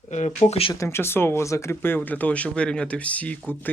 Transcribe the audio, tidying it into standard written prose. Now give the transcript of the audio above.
Поки що тимчасово закріпив для того, щоб вирівняти всі кути.